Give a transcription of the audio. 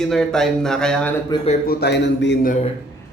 Dinner time na, kaya nga nag-prepare po tayo ng dinner.